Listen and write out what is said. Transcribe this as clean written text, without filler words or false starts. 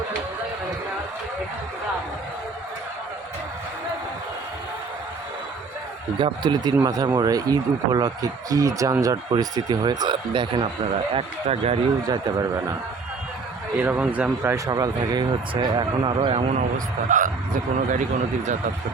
গাবতলী তিন মাথার মোড়ে ঈদ উপলক্ষে কি যানজট পরিস্থিতি হয়েছে দেখেন আপনারা, একটা গাড়িও যেতে পারবে না। এরকম জ্যাম প্রায় সকাল থেকেই হচ্ছে। এখন আরও এমন অবস্থা যে কোনো গাড়ি কোনো দিক যাতায়াত।